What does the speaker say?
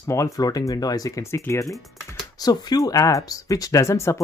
Small floating window, as you can see clearly. So few apps which doesn't support